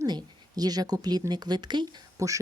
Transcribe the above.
Їжакоплідник виткий.